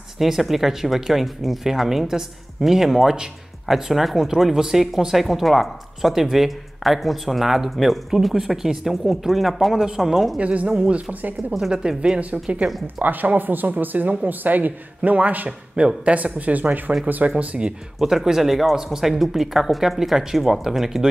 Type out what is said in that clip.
Você tem esse aplicativo aqui, ó, em ferramentas, Mi Remote, adicionar controle, você consegue controlar sua TV, ar-condicionado, meu, tudo com isso aqui. Você tem um controle na palma da sua mão e às vezes não usa. Você fala assim, cadê o controle da TV, não sei o que, quer achar uma função que vocês não conseguem, não acha? Meu, testa com o seu smartphone que você vai conseguir. Outra coisa legal, ó, você consegue duplicar qualquer aplicativo, ó, tá vendo aqui?